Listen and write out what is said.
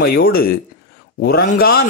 உறங்கா.